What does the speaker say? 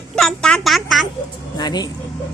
Ngani.